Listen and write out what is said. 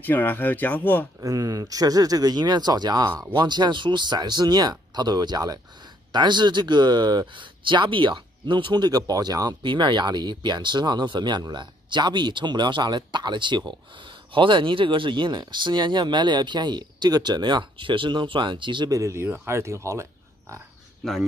竟然还有假货？嗯，确实这个银元造假啊，往前数30年它都有假的，但是这个假币啊，能从这个包浆、币面压力、边尺上能分辨出来，假币成不了啥来大的气候。好在你这个是银的，10年前买的也便宜，这个真的啊，确实能赚几十倍的利润，还是挺好的。哎，那你。